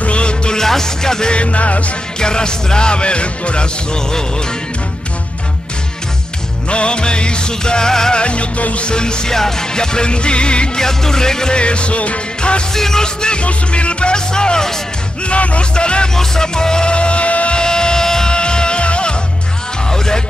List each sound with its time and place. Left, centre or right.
0.0 s music: left
0.6 s music: centre
1.3 s music: left
2.1 s music: centre
6.7 s music: left
8.2 s music: left
10.8 s music: centre
12.7 s music: centre
15.2 s music: left
17.6 s music: centre